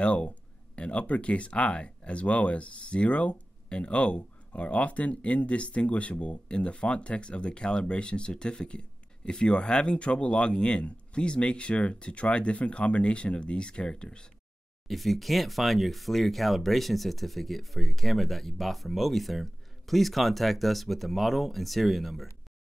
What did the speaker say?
L, and uppercase I, as well as 0 and O, are often indistinguishable in the font text of the calibration certificate. If you are having trouble logging in, please make sure to try different combination of these characters. If you can't find your FLIR calibration certificate for your camera that you bought from MoviTHERM, please contact us with the model and serial number.